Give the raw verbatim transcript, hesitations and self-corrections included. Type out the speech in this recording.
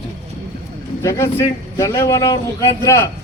ಜಗತ್ ಸಿಂಗ್ ದಲ್ಲೇವಾಲ ಅವ್ರ ಮುಖಾಂತರ.